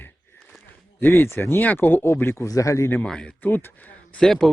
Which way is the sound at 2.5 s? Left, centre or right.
Left.